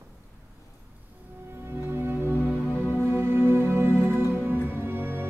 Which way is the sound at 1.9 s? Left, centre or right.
Right.